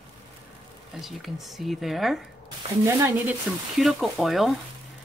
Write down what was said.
As you can see there. And then I needed some cuticle oil.